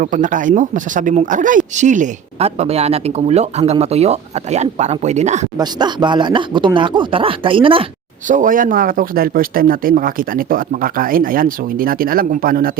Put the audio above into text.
Pag nakain mo, masasabi mong argay, sili. At pabayaan natin kumulo hanggang matuyo. At ayan, parang pwede na. Basta, bahala na. Gutom na ako. Tara, kain na na. So ayan mga katoks, dahil first time natin makakita nito at makakain. Ayan, so hindi natin alam kung paano natin